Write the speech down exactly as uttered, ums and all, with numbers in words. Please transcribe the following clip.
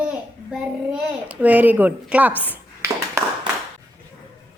బర్రె. Very good, claps.